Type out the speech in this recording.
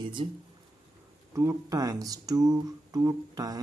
Is 2 times 2 2 times.